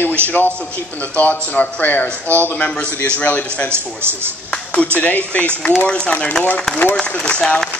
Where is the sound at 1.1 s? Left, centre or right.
Left.